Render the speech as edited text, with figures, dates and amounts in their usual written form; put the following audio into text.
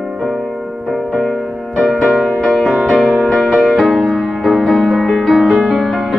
(no speech)